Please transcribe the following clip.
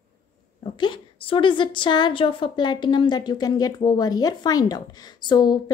Okay, so what is the charge of a platinum that you can get over here? Find out. So